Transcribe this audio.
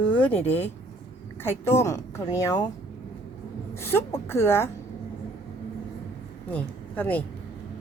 อนี่เด้ ไข่ต้มข้าวเหนียว ซุปมะเขือ นี่ก็นี่